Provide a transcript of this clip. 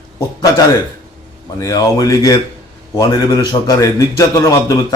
অত্যাচারের, মানে আওয়ামী লীগের 111 সরকারের নির্যাতনের মাধ্যমে।